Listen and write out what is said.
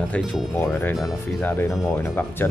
Thấy chủ ngồi ở đây là nó phi ra đây, nó ngồi nó gặm chân.